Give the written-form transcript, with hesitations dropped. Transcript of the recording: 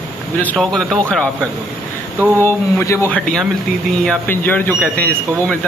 वो जो स्टॉक होता था वो ख़राब कर दोगे। तो वो मुझे वो हड्डियाँ मिलती थी या पिंजर जो कहते हैं जिसको, वो मिलता।